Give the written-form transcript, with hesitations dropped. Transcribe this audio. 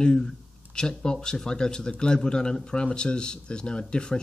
New checkbox. If I go to the global dynamic parameters, there's now a differential.